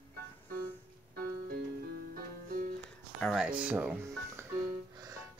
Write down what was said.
Alright, so.